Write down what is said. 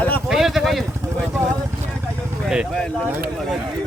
കയ്യെടുത്ത കയ്യ.